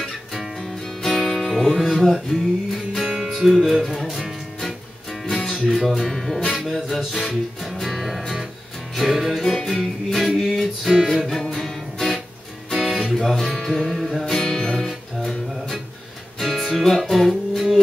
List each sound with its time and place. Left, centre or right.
0.0 s music: centre
2.0 s music: centre
2.2 s music: centre
3.3 s speech: centre
5.2 s music: centre
6.0 s music: centre
9.4 s music: centre
11.5 s music: centre
13.1 s speech: centre
13.7 s music: centre